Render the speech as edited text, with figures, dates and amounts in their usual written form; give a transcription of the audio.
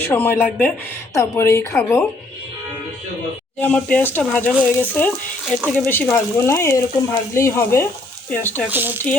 সময় লাগবে, তারপরেই খাবো। আমার পেঁয়াজটা ভাজা হয়ে গেছে, এর থেকে বেশি ভাজবো না, এরকম ভাজলেই হবে। পেঁয়াজটা এখন উঠিয়ে।